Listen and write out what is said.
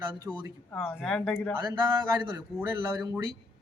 അത് ചോദിക്കും. ഞാൻ ഉണ്ടെങ്കിലാ. അതെന്താ കാര്യം അറിയോ? കൂടെ എല്ലാവരും കൂടി.